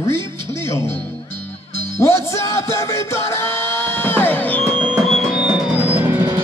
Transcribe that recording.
Cleo. What's up, everybody?